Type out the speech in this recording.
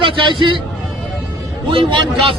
চাইছি, we want justice.